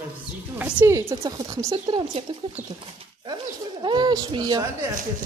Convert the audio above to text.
عرفتي تتاخذ 5 دراهم تيعطيك قدك. شوية.